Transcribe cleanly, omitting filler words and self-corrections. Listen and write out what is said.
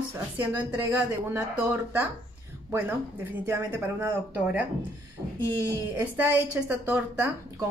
Haciendo entrega de una torta, bueno, definitivamente para una doctora. Y está hecha esta torta con